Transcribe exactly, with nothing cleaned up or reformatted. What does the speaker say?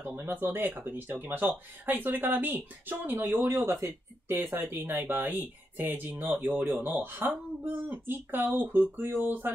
と思いますので、確認しておきましょう。はい、それから B、小児の用量が設定されていない場合、成人の用量の半分以下を服用され